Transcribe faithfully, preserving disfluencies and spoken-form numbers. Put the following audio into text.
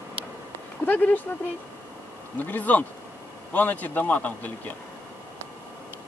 Куда, говоришь, смотреть? На горизонт. Вон эти дома там вдалеке.